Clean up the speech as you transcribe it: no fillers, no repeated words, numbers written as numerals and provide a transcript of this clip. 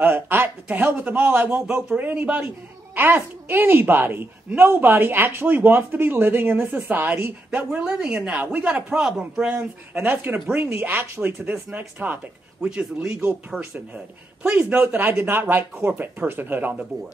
To hell with them all, I won't vote for anybody. Ask anybody. Nobody actually wants to be living in the society that we're living in now. We got a problem, friends, and that's going to bring me actually to this next topic, which is legal personhood. Please note that I did not write corporate personhood on the board.